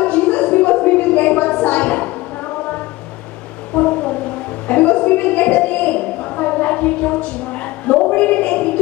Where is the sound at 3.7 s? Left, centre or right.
Left.